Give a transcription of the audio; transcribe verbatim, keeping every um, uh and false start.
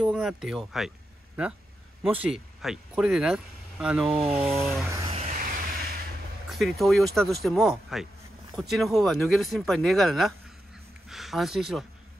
があってよ。はい。な、もし、はい。これでな、あのー、薬投与したとしても、はい。こっちの方は脱げる心配ねえからな。安心しろ。